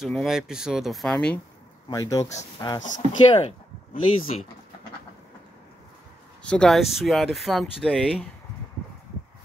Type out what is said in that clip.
To another episode of Farming. My dogs are scared, lazy. So guys, we are at the farm today.